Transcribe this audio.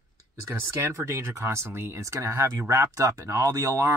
It's going to scan for danger constantly, and it's going to have you wrapped up in all the alarm.